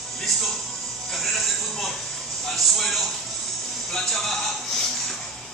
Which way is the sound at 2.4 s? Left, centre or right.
Centre.